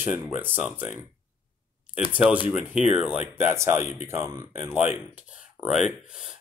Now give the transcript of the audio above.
With something, it tells you in here, like, that's how you become enlightened, right?